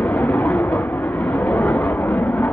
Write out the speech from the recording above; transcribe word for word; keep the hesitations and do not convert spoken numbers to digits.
(no speech)